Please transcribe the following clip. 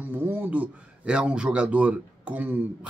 Mundo, é um jogador com